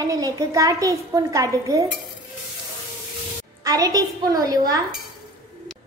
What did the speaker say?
പാനിലേക്ക് 1/4 ടീസ്പൂൺ കടുക്, 1/2 ടീസ്പൂൺ ഉലുവ.